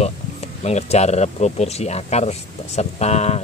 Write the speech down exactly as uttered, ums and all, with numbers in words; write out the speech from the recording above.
Mengejar proporsi akar serta.